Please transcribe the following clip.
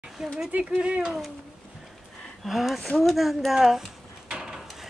やめてくれよ。ああ、そうなんだ。